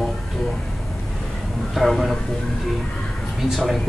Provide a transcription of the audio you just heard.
8, con 3 o meno punti, vincerla in